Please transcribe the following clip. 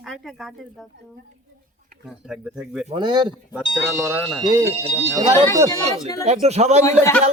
আরেকটা গাটের দাও তো। থাকবে থাকবে। মনের বাচ্চারা লড়ায় না। এবার একটু একটু সবাই মিলে খেয়াল।